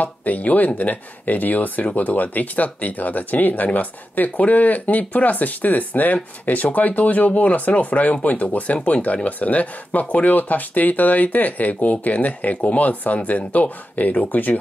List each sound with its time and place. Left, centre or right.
0.0 s speech: left